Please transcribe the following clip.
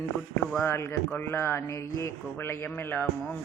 இன்புற்று வாழ்க. கொல்லா நெறியே குவலயமெல்லாம்.